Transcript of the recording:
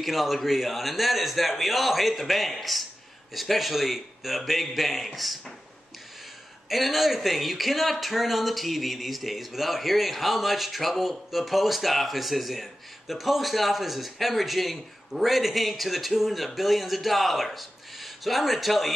Can all agree on, and that is that we all hate the banks, especially the big banks. And another thing, you cannot turn on the TV these days without hearing how much trouble the post office is in. The post office is hemorrhaging red ink to the tunes of billions of dollars. So I'm going to tell